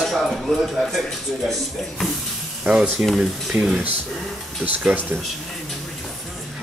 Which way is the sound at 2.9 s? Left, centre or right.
Centre.